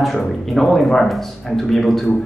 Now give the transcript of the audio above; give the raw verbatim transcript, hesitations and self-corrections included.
Naturally in all environments and to be able to.